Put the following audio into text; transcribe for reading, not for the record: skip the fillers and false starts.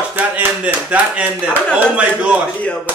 That ending, that ending. Oh my gosh. Video, but